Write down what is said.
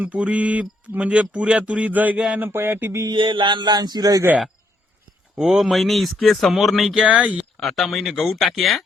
पूरी म्हणजे पुऱ्या तुरी जय गया ना, पयाटी भी ये लहान लहान सी रह गया. वो मैंने इसके समोर नहीं क्या, आता मैंने गहू टाक्या.